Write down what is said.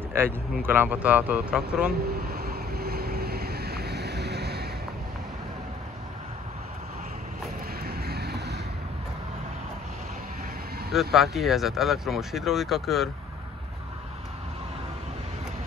Egy munkalámpa található a traktoron. 5 pár kihelyezett elektromos hidraulika kör.